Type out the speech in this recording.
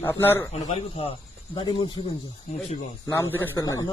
আপনার বাড়ি কোথায়? বাড়ি মুন্সিগঞ্জ। মুন্সিগঞ্জ। নাম জিজ্ঞেস করেন।